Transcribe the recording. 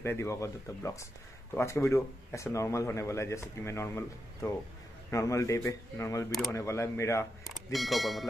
रहे हैं दिवाकर दत्ता ब्लॉग्स। तो आज का वीडियो ऐसा नॉर्मल होने वाला है, जैसे कि मैं नॉर्मल डे पे नॉर्मल वीडियो होने वाला है मेरा दिन का ऊपर। मतलब।